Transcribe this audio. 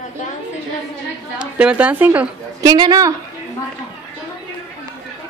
Te faltaban 5. ¿Quién ganó?